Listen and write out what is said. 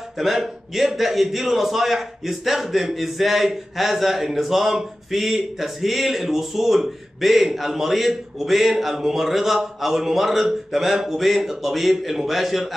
تمام، يبدا يديله نصايح يستخدم إزاي هذا النظام في تسهيل الوصول بين المريض وبين الممرضة أو الممرض، تمام، وبين الطبيب المباشر.